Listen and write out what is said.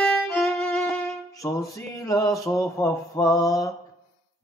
صول سي لا صو فا فا.